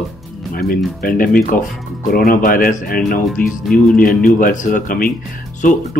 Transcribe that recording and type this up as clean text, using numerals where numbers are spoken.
I mean, pandemic of coronavirus, and now these new new viruses are coming. So to